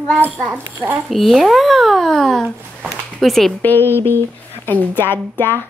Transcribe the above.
Yeah. We say baby and dada.